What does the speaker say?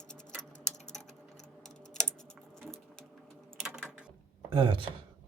Evet.